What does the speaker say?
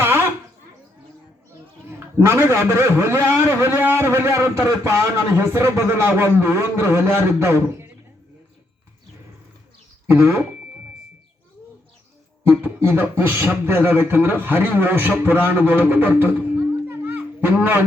ನನಗ ಬರೇ ಹೊಲ್ಯಾರ ಹೊಲ್ಯಾರ ಹೊಲ್ಯಾರ ಅಂತಾರಪ್ಪ, ನನ್ನ ಹೆಸರು ಬದಲಾಗವಲ್ದು ಅಂದ್ರೆ ಹೊಲ್ಯಾರ ಇದ್ದವರು. ಇದು ಈ ಶಬ್ದ ಎದಾಗೈತಂದ್ರೆ ಹರಿವಂಶ ಪುರಾಣದೊಳಗೆ ಬರ್ತದೆ. ಇನ್ನು.